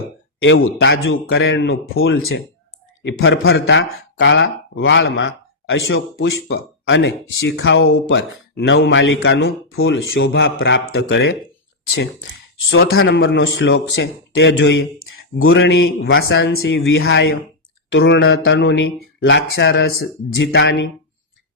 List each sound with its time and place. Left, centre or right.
0.4 s speech: left
6.5 s speech: left
12.7 s speech: left
15.4 s a sound: left
15.6 s speech: left